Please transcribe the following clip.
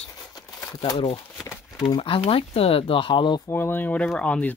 Got that little boom. I like the hollow foiling or whatever on these.